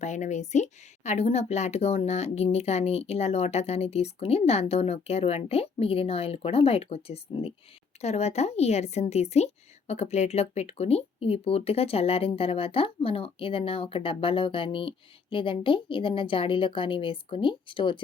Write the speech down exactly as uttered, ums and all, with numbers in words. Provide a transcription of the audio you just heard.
పైన వేసి అడుగున ఫ్లాట్గా ఉన్న గిన్నె కానీ ఇలా లోటా కానీ తీసుకుని దాంతో నొక్కారు అంటే మిగిలిన ఆయిల్ కూడా బయటకు వచ్చేస్తుంది. తర్వాత ఈ అరిసెని తీసి ఒక ప్లేట్లోకి పెట్టుకుని ఇవి పూర్తిగా చల్లారిన తర్వాత మనం ఏదన్నా ఒక డబ్బాలో కానీ లేదంటే ఏదన్నా జాడీలో కానీ వేసుకుని స్టోర్.